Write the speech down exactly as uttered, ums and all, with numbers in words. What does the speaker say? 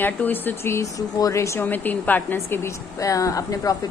Two is to three is to four ratio में तीन partners के बीच अपने प्रॉफिट।